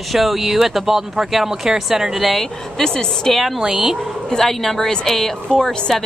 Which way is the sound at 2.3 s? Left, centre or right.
Centre.